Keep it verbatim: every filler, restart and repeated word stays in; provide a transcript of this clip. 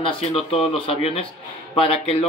Haciendo todos los aviones para que